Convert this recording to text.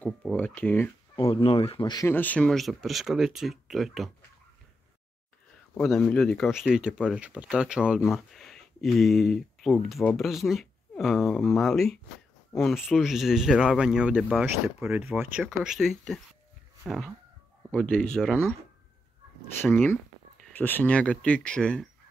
Kupovati od novih mašina, sem možda prskalici, to je to. Ovdje mi, ljudi, kao što vidite, pored špartača odmah i plug dvobrazni, mali. On služi za izoravanje ovde bašte pored voća, kao što vidite. Evo, ovde je izorano sa njim. Što se njega tiče,